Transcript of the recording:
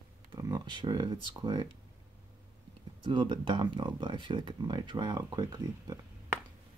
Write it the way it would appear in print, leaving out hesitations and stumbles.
But I'm not sure if it's quite, it's a little bit damp now, but I feel like it might dry out quickly. But.